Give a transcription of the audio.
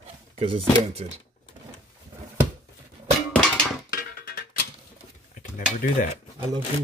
Because it's dented. I can never do that. I love